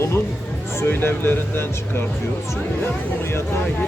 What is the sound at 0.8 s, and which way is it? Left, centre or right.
Speech, left.